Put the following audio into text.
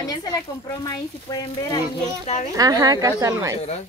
También se le compró maíz, si pueden ver, ahí está, ¿ven? Ajá, acá está el maíz.